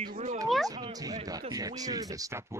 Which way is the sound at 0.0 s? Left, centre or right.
Right.